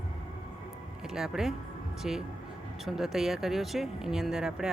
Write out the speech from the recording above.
એટલે આપણે જે છુંદો તૈયાર કર્યો છે એની અંદર આપણે.